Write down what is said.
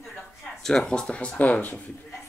Tiens, prends cette hasqa, Shafik.